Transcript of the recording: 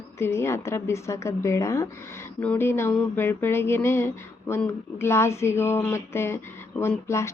ಹಾಕ್ತೀವಿ, ಆ ಥರ ಬಿಸಾಕೋದು ಬೇಡ. ನೋಡಿ, ನಾವು ಬೆಳಗ್ಗೆನೇ ಒಂದು ಗ್ಲಾಸಿಗೋ ಮತ್ತು ಒಂದು.